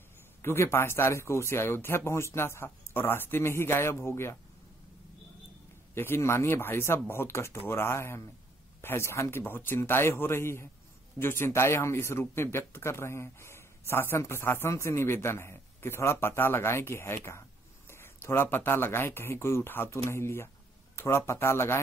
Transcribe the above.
क्योंकि 5 तारीख को उसे अयोध्या पहुंचना था और रास्ते में ही गायब हो गया। यकीन मानिए भाई साहब, बहुत कष्ट हो रहा है हमें। फैज खान की बहुत चिंताएं हो रही है, जो चिंताएं हम इस रूप में व्यक्त कर रहे हैं। शासन प्रशासन से निवेदन है कि थोड़ा पता लगाएं कि है कहाँ, थोड़ा पता लगाएं कहीं कोई उठा तो नहीं लिया, थोड़ा पता लगाएं।